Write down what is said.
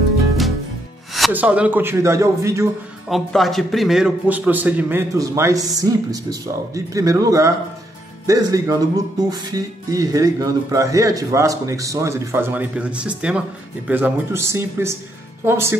Pessoal, dando continuidade ao vídeo, vamos partir primeiro para os procedimentos mais simples, pessoal. De primeiro lugar, desligando o Bluetooth e religando para reativar as conexões, ele fazer uma limpeza de sistema, limpeza muito simples. Vamos